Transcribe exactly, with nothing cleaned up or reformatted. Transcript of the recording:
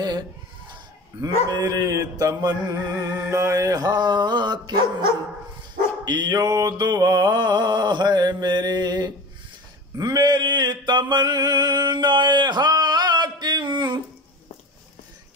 मेरी तमन्ना हाकिम यो दुआ है मेरी, मेरी तमन्ना हाकिम।